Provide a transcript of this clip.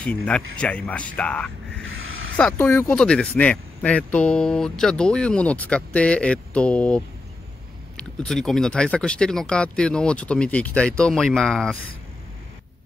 になっちゃいました。さあ、ということでですね、じゃあどういうものを使って、映り込みの対策してるのかっていうのをちょっと見ていきたいと思います。